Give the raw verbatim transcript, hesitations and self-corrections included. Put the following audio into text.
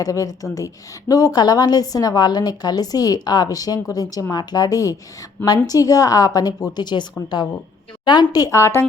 నెరవేరుతుంది. నువ్వు కలవలసిన వాళ్ళని కలిసి ఆ విషయం గురించి మాట్లాడి మంచిగా ఆ పని పూర్తి చేసుకుంటావు. ఎలాంటి ఆటంకాలు.